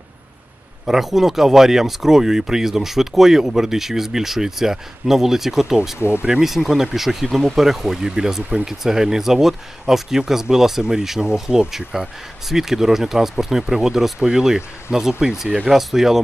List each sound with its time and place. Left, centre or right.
0.8 s speech: centre
5.9 s speech: left
6.4 s speech: centre